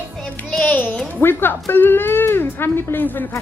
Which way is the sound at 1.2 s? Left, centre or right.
Left.